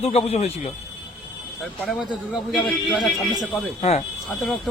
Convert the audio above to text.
দুর্গাপুজো হয়েছিল। পরের বছর দুর্গাপূজা হবে 2026-এ কবে? হ্যাঁ। 17 অক্টোবর।